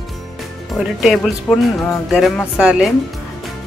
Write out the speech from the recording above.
1 table spoon garam മസാലയും.